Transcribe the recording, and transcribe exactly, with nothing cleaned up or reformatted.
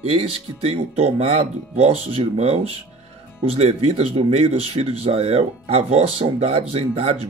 Eis que tenho tomado vossos irmãos, os levitas do meio dos filhos de Israel, a vós são dados em dádiva.